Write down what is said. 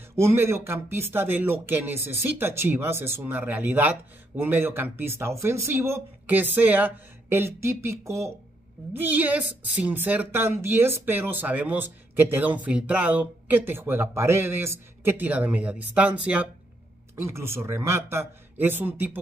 Un mediocampista de lo que necesita Chivas, es una realidad, un mediocampista ofensivo que sea el típico 10 sin ser tan 10, pero sabemos que te da un filtrado, que te juega paredes, que tira de media distancia, incluso remata. Es un tipo